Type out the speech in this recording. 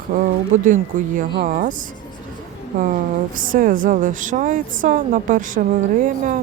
У будинку є газ. Все залишається на перше время.